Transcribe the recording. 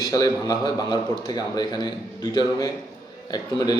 সালে ভাঙা হয়। ভাঙার পর থেকে আমরা এখানে দুইটা রুমে, এক রুমে।